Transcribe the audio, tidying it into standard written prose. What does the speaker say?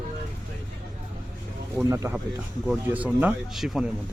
ওড়নাটা হবে এটা গর্জিয়াস ওড়না, শিফনের মধ্যে।